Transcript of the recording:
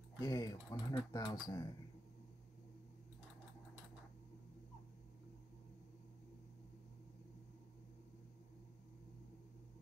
Yay, 100,000.